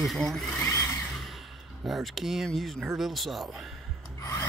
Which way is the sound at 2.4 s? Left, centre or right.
Centre.